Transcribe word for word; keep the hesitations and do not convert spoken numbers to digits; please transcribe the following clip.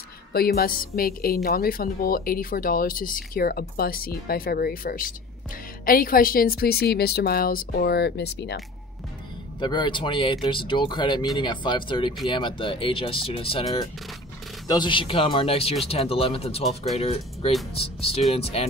But you must make a non-refundable eighty-four dollars to secure a bus seat by February first. Any questions, please see Mister Miles or Miss Bina. February twenty-eighth, there's a dual credit meeting at five thirty p m at the H S Student Center. Those who should come are next year's tenth, eleventh, and twelfth grader grade students and